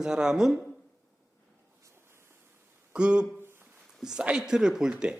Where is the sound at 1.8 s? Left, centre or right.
Right.